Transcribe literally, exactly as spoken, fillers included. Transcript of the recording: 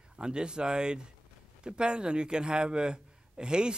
On this side, depends on, you can have a, a hay.